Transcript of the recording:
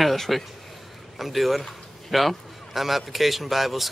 This week? I'm doing. Yeah? I'm at Vacation Bible School.